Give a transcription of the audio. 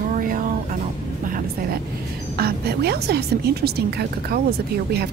I don't know how to say that. But we also have some interesting Coca-Colas up here. We have